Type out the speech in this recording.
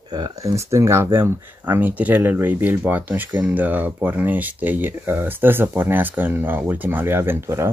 În stânga avem amintirile lui Bilbo atunci când stă să pornească în ultima lui aventură.